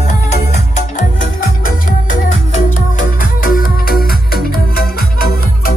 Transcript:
Anh mong bước chân em vào trong nắng mai. Đừng mất.